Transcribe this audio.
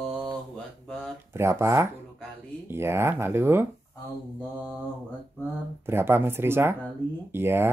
Allahu Akbar. Berapa? 10 kali. Iya, lalu? Allahu Akbar. Berapa Mas Risa? 10 kali. Iya.